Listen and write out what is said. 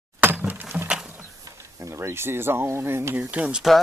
And the race is on, and here comes Pi.